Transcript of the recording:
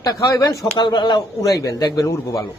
খাওয়াইবেন, সকালবেলা উড়াইবেন, দেখবেন উড়বো ভালো।